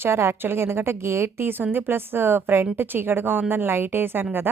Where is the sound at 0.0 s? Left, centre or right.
Right.